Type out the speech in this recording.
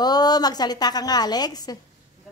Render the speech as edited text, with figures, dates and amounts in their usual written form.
Oh, magsalita ka nga, Alex.